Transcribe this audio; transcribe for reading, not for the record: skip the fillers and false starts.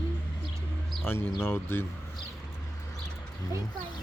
А ні, на один. Ну.